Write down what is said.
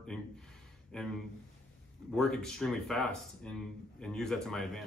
and work extremely fast and use that to my advantage.